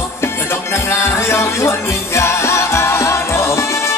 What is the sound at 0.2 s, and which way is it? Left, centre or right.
Music, left.